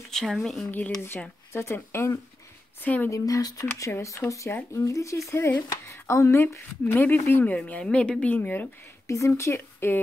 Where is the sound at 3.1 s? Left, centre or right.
Left.